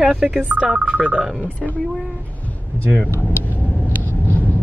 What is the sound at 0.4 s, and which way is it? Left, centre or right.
Speech, right.